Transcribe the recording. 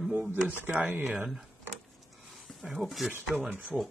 Move this guy in. I hope you're still in full.